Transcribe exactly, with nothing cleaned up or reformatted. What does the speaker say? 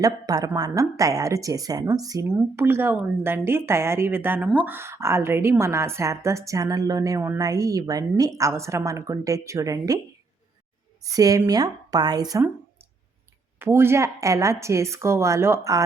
పరమాన్నం తయారు చేశాను. సింపుల్గా ఉందండి తయారీ విధానము. ఆల్రెడీ మన శారదాస్ ఛానల్లోనే ఉన్నాయి ఇవన్నీ, అవసరం అనుకుంటే చూడండి. సేమ్యా పాయసం పూజ ఎలా చేసుకోవాలో.